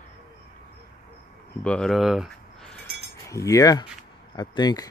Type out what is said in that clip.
But yeah, I think